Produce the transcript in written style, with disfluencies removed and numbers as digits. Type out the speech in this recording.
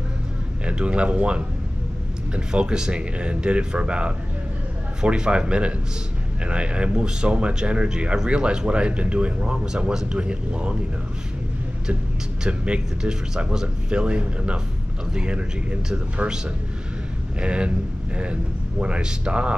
And doing level one and focusing, and did it for about 45 minutes. And I moved so much energy. I realized what I had been doing wrong was I wasn't doing it long enough to make the difference. I wasn't filling enough of the energy into the person. And when I stopped,